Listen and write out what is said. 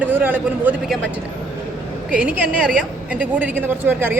വേറൊരാളെ പോലും ബോധിപ്പിക്കാൻ പറ്റില്ല. ഓക്കെ, എനിക്ക് എന്നെ അറിയാം, എന്റെ കൂടെ ഇരിക്കുന്ന കുറച്ച് പേർക്ക് അറിയാം.